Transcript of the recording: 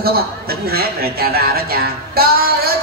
Không ạ? Tính hát nè cha ra đó cha. Trời ơi.